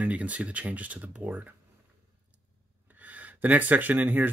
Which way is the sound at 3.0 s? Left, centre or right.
Right.